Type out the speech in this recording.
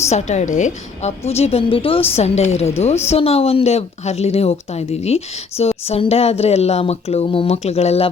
Saturday, ಪೂಜೆ ಬಂದ್ಬಿಟ್ಟು Sunday ಇರೋದು. ಸೊ ನಾವೊಂದೇ ಹರ್ಲಿನೇ ಹೋಗ್ತಾ ಇದ್ದೀವಿ. ಸೊ ಸಂಡೇ ಆದರೆ ಎಲ್ಲ ಮಕ್ಕಳು ಮೊಮ್ಮಕ್ಳುಗಳೆಲ್ಲ.